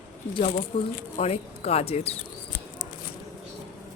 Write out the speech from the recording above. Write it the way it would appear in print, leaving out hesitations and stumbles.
জবা ফুল অনেক কাজের।